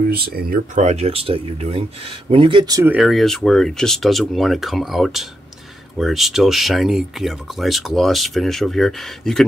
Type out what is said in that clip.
Use in your projects that you're doing. When you get to areas where it just doesn't want to come out, where it's still shiny, you have a nice gloss finish over here, you can